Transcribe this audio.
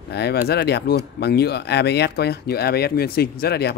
Đấy, và rất là đẹp luôn, bằng nhựa ABS coi nhá, nhựa ABS nguyên sinh rất là đẹp.